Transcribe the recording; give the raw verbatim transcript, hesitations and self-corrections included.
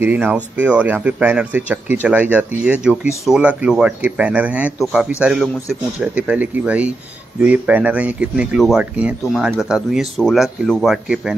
Green house पे और यहाँ पे पैनर से चक्की चलाई जाती है जो कि सोलह किलोवाट के पैनर हैं। तो काफ़ी सारे लोग मुझसे पूछ रहे थे पहले कि भाई जो ये पैनर हैं ये कितने किलोवाट के हैं, तो मैं आज बता दूं ये सोलह किलोवाट के पैनर।